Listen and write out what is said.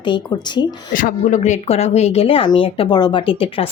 করছি। সবগুলো গ্রেট করা হয়ে গেলে আমি একটা বড় বাটিতে।